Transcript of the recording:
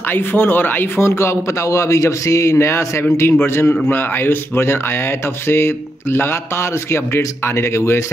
IPhone और iPhone को आपको पता होगा अभी जब से नया 17 version iOS version आया है तब से लगातार इसके अपडेट्स आने लगे हुए हैं।